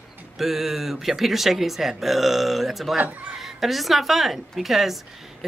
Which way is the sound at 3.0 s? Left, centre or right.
Right.